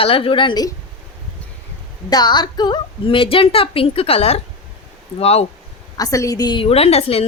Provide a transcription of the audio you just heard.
Colour చూడండి, Dark magenta pink colour. Wow, అసలు ఇది చూడండి అసలు.